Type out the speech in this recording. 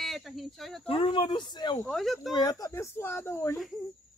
Eita, gente, hoje eu tô... Turma do céu! Hoje eu tô... Mulher tá abençoada hoje.